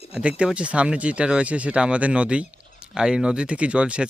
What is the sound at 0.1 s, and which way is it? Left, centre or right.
Speech, centre.